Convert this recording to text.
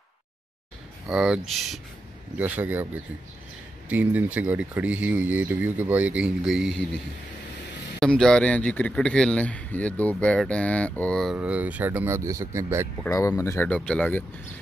आज जैसा कि आप देखें 3 दिन से गाड़ी खड़ी ही हुई है, रिव्यू के बाद ये कहीं गई ही नहीं। हम जा रहे हैं जी क्रिकेट खेलने। ये 2 बैट हैं और शेडो में आप देख सकते हैं बैग पकड़ा हुआ है मैंने, शेडो अब चला गया।